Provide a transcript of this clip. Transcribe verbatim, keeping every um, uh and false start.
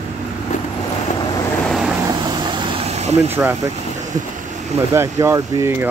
I'm in traffic. In my backyard being uh,